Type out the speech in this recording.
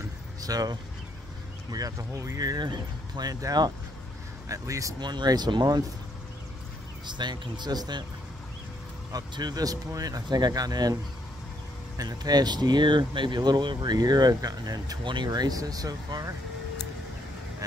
So we got the whole year planned out, at least one race a month, staying consistent. Up to this point, I think I got in the past year, maybe a little over a year, I've gotten in 20 races so far.